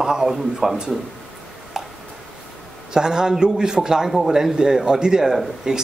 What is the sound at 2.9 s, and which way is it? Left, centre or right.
Speech, centre.